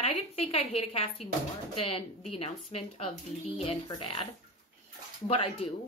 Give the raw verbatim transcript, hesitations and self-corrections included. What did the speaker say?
I didn't think I'd hate a casting more than the announcement of Bebe and her dad, but I do.